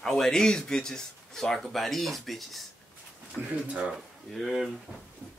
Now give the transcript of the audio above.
I wear these bitches so I can buy these bitches. Real talk. You hear me?